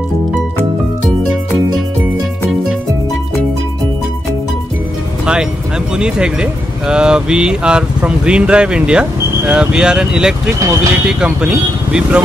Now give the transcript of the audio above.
Hi, I'm Puneet Hegde. We are from Green Drive India. We are an electric mobility company. We promote